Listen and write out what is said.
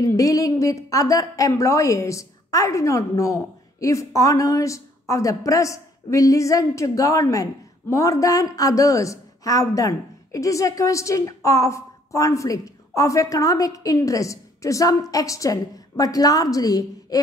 In dealing with other employers, I do not know if owners of the press will listen to government more than others have done. It is a question of conflict of economic interest to some extent, but largely a